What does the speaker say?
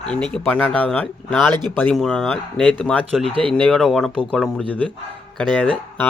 இன்றைக்கி 12வது நாள், நாளைக்கு 13ஆம் நாள். நேற்று மாற்றி சொல்லிவிட்டேன், இன்னையோட ஓணப்பூக்கோலம் முடிஞ்சது கிடையாது.